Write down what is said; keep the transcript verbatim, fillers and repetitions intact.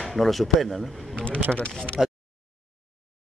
no lo suspendan, ¿no? Muchas gracias.